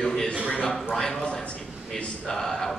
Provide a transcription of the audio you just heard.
Is bring up Ryan Roslansky. He's our